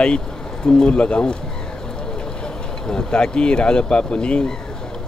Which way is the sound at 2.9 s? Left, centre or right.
Left.